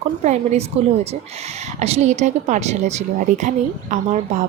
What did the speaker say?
এখন primary school হয়েছে। আসলে এটা আগে পাঠশালা ছিল, আর এখানেই আমার বাবা।